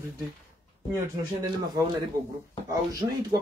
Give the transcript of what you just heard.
Day. Inyaya tinoshanda nemavulnerable group. Au zvinoitwa.